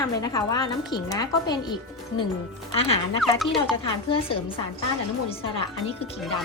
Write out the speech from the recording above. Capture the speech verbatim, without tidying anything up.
นำเลยนะคะว่าน้ำขิงนะก็เป็นอีกหนึ่งอาหารนะคะ ที่เราจะทานเพื่อเสริมสารต้านอนุมูลอิสระ อันนี้คือขิงดำ